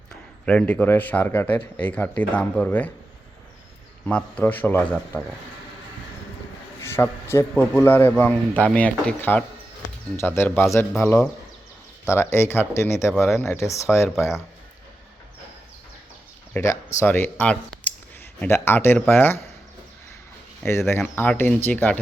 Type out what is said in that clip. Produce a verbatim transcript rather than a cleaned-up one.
রেন্টি করে সার কাঠের এই খাটটির দাম পড়বে মাত্র ষোলো হাজার টাকা। সবচেয়ে পপুলার এবং দামি একটি খাট, যাদের বাজেট ভালো তারা এই খাটটি নিতে পারেন। এটি ছয়ের পায়া, এটা সরি আট, এটা আটের পায়া। এই যে দেখেন আট ইঞ্চি কাঠের।